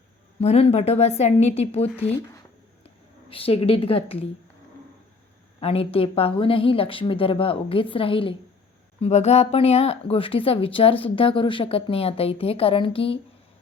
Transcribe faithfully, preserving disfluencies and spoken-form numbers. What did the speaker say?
म्हणून भटोबासांनी ती पोथी शेगडीत घातली आणि ते पाहूनही लक्ष्मीधरबा उगेच राहिले. बघा, आपण या गोष्टीचा विचारसुद्धा करू शकत नाही आता इथे, कारण की.